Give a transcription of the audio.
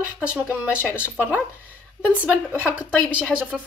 لحقاش ما شاعلاش الفران. بالنسبة بحال كطيبي شي حاجة في.